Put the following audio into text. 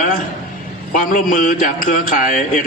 ความร่วมมือจากเครือข่ายเอก